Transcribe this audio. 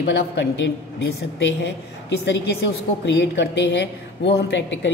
Table of content दे सकते हैं, किस तरीके से उसको क्रिएट करते हैं वो हम प्रैक्टिकली।